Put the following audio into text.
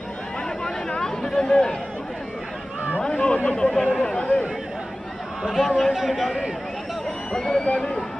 ఎందుకంటే నాయకులు కానీ, ప్రజానాయకులు కానీ, ప్రజలు కానీ.